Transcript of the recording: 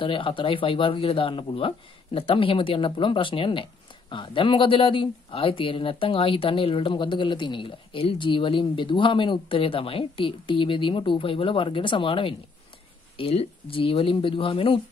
4යි 5 වර්ග කියලා දාන්න පුළුවන්. නැත්තම් මෙහෙම තියන්න පුළුවන්, ප්‍රශ්නයක් නෑ. දැන් මොකද වෙලා තියෙන්නේ? ආයෙ තේරෙන්නේ නැත්තම් ආයෙ හිතන්නේ L වලට මොකද්ද කරලා තියෙන්නේ කියලා. L G වලින් බෙදුවාම එන උත්තරේ තමයි T බෙදීම 2 5 වල වර්ගයට සමාන වෙන්නේ. L G වලින් බෙදුවාම එන.